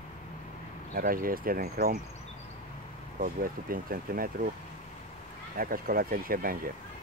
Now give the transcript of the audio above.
Na razie jest jeden krąp, około 25 cm. Jakaś kolacja dzisiaj będzie.